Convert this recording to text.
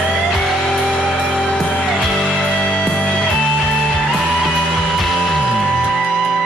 (no speech)